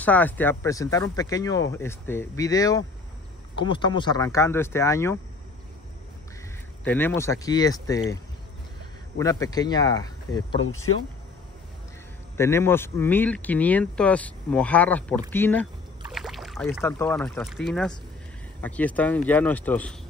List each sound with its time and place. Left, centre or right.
0.0 s speech: centre
6.8 s speech: centre
9.2 s speech: centre
10.6 s speech: left
12.4 s speech: centre